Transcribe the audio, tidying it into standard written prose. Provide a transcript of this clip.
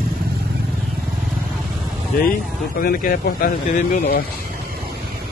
E aí, estou fazendo aqui a reportagem da TV Meio Norte.